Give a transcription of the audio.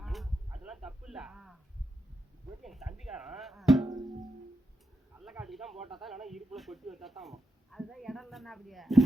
அதெல்லாம் தப்பு இல்ல. இப்போ வந்து எங்க தம்பிக்காரன் கள்ளக்காட்டுக்கு தான் போட்டா தான், இல்லைன்னா இருப்புல கொட்டி வச்சா தான். அதுதான் இடம் இல்லைன்னா அப்படியே.